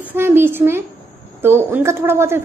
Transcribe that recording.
हैं बीच में, तो उनका थोड़ा बहुत।